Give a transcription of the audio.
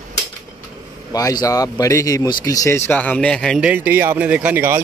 भाई साहब बड़ी ही मुश्किल से इसका हमने हैंडल टी आपने देखा निकाल।